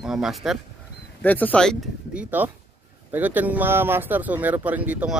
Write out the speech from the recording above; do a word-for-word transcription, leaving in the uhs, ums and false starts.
Mga master. Then sa side, dito, paikot yan mga master. So meron pa rin dito.